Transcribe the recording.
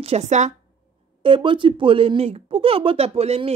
Kinshasa eboti polémique. Pourquoi ebota polémique?